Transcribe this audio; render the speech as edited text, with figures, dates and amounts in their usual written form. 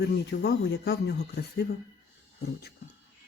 Зверніть увагу, яка в нього красива ручка.